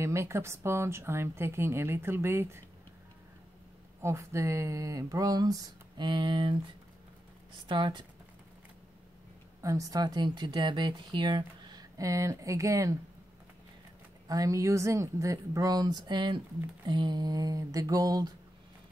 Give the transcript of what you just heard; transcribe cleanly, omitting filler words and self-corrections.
Makeup sponge, I'm taking a little bit of the bronze and I'm starting to dab it here. And again, I'm using the bronze and the gold.